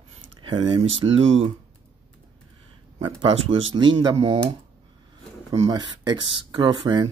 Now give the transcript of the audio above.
Her name is Lou. My password is Linda Moore from my ex-girlfriend.